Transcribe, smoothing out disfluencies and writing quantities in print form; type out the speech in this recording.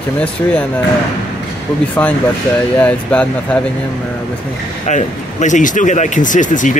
Chemistry, and we'll be fine. But yeah, it's bad not having him with me. Like I say, you still get that consistency.